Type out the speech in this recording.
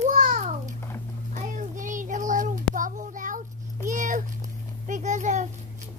Whoa! Are you getting a little bubbled out you? Because of.